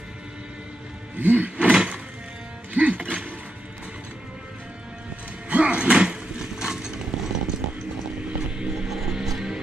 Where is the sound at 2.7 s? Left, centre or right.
Right.